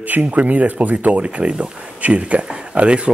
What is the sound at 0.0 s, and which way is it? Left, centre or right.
Speech, right.